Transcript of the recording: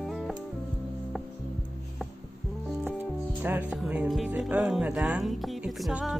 Ters ilmeğimizi örmeden ipin üstüne.